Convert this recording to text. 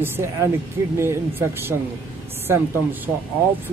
And kidney infection. Symptoms of